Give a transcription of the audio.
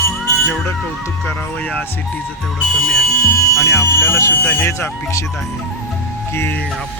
जेवढं कौतुक करावं या सिटीचं तेवढं कमी आहे आणि आपल्याला सुद्धा हेच अपेक्षित आहे की आपण.